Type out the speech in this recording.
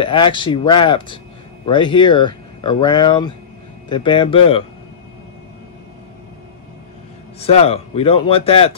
It actually wrapped right here around the bamboo. So we don't want that